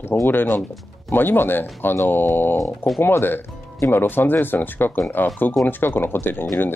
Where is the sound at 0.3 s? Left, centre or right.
Left.